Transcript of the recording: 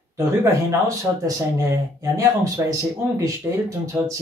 Darüber hinaus hat er seine Ernährungsweise umgestellt und hat